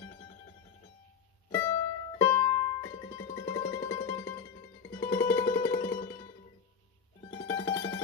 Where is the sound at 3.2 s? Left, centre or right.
Centre.